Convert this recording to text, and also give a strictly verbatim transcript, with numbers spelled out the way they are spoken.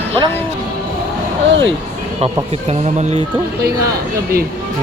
Walang... Ay! Papakit ka na naman dito. Okay nga, gabi.